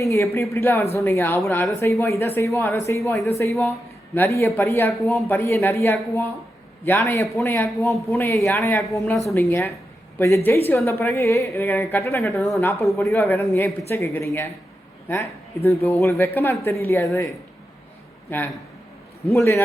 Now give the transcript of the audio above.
நீங்கள் எப்படி எப்படிலாம் வந்து சொன்னீங்க. அவர் அதை செய்வோம், இதை செய்வோம், அதை செய்வோம், இதை செய்வோம், நரியை பரியாக்குவோம், பரியை நரியாக்குவோம், யானையை பூனையாக்குவோம், பூனையை யானையாக்குவோம்லாம் சொன்னீங்க. இப்போ இதை ஜெயிச்சு வந்த பிறகு எனக்கு கட்டடம் கட்டணும், 40 கோடி ரூபா வேணும்னு ஏன் பிச்சை கேட்குறீங்க? இது இப்போ உங்களுக்கு வெக்கமாக தெரியலையா? அது உங்களுடைய.